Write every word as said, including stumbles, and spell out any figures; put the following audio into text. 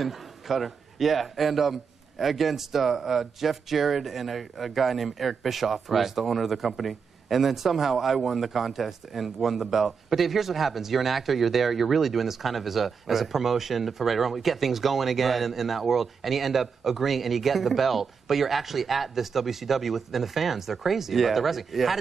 Cutter. Yeah, and um, against uh, uh, Jeff Jarrett and a, a guy named Eric Bischoff, who Right. was the owner of the company. And then somehow I won the contest and won the belt. But Dave, here's what happens. You're an actor, you're there, you're really doing this kind of as a, as a Right. promotion for Ready to Rumble. You get things going again Right. in, in that world, and you end up agreeing and you get the belt, but you're actually at this W C W with, and the fans, they're crazy about Yeah, the wrestling. yeah. How did